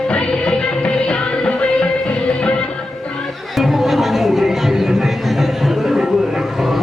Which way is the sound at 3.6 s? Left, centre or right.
Centre.